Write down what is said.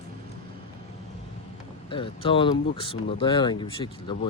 Evet, tavanın bu kısmında da herhangi bir şekilde boya.